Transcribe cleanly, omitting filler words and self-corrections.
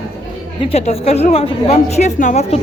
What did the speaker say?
Дівчата, скажу вам чесно, у вас тут.